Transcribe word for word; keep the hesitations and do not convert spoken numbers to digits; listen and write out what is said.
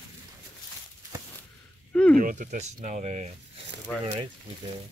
You want to test now the figure eight with the.